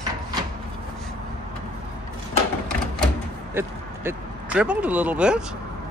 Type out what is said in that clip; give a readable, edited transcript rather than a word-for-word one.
It dribbled a little bit.